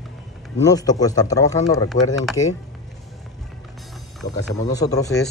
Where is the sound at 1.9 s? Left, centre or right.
Left.